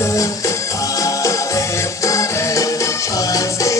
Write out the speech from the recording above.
Avec ma belle,